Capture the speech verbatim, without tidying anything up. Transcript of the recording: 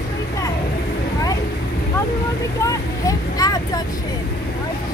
Straight back, right? Other one we got hip abduction. Right?